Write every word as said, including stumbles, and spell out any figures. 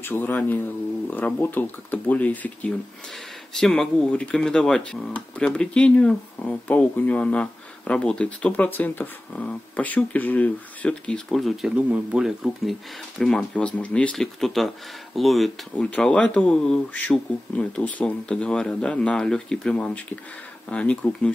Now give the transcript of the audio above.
Ранее работал как-то более эффективно. Всем могу рекомендовать к приобретению. По окуню она работает сто процентов. По щуке же все-таки использовать, я думаю, более крупные приманки возможно. Если кто-то ловит ультралайтовую щуку, ну это условно так говоря, да, на легкие приманочки, а не крупную.